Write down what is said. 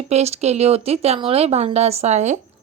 Paste केली होती, त्यामुळे भांडं असं आहे.